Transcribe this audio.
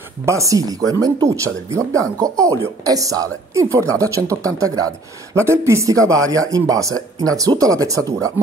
Basilico e mentuccia del vino bianco, olio e sale, infornato a 180 gradi. La tempistica varia in base innanzitutto alla pezzatura, ma